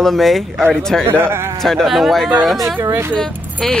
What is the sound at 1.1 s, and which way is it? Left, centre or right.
Speech, right.